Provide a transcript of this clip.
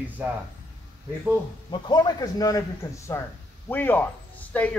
These people? McCormick is none of your concern. We are. State your